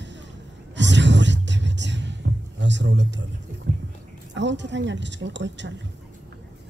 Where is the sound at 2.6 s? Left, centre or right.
Right.